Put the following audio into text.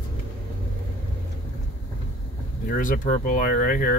There is a purple light right here.